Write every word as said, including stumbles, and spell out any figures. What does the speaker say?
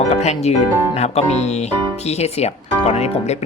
กับแท่นยืนนะครับ ก็มีที่ให้เสียบก่อนหน้านี้ผมเรียก